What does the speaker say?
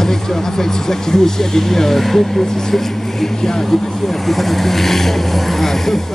Avec Raphaël Sousa qui lui aussi a gagné pole position et qui a dépassé Stéphane à deux.